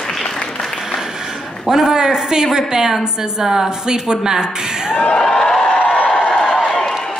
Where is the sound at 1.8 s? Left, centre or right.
Right.